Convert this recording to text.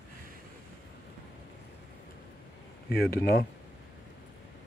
Jedna.